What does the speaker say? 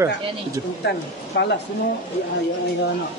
Yang ni. Intan balas semua ya.